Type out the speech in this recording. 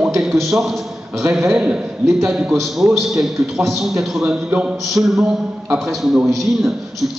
En quelque sorte, révèle l'état du cosmos quelques 380 000 ans seulement après son origine, ce qui